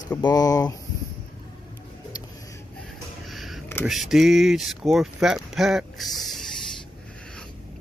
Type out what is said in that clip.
Basketball. Prestige, score fat packs.